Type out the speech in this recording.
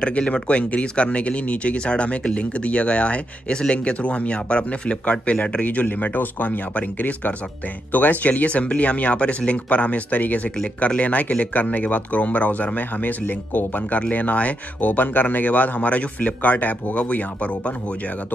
की लिमिट को इंक्रीज करने के लिए नीचे की साइड हमें एक लिंक दिया गया है। इस लिंक के थ्रू हम यहाँ पर अपने फ्लिपकार्ट पे लेटर की जो लिमिट है उसको हम यहाँ पर इंक्रीज कर सकते हैं। तो गाइस चलिए सिंपली हम यहाँ पर इस लिंक पर हमें इस तरीके से क्लिक कर लेना है। क्लिक करने के बाद क्रोम ब्राउजर में हमें इस लिंक को ओपन कर लेना है। ओपन करने के बाद हमारा जो फ्लिपकार्ट ऐप होगा वो यहाँ पर ओपन हो जाएगा। तो